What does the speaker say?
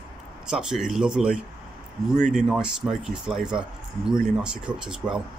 It's absolutely lovely. Really nice smoky flavour, really nicely cooked as well.